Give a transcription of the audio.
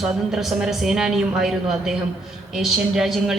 സ്വാതന്ത്ര്യ സമര സേനാനിയും ആയിരുന്നു അദ്ദേഹം. ഏഷ്യൻ രാജ്യങ്ങളിൽ.